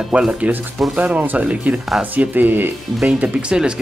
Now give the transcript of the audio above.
Cual la quieres exportar. Vamos a elegir a 720 píxeles, que